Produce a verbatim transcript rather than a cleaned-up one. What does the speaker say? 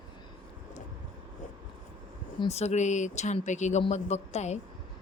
सगळे छानपैकी गंमत बघताय.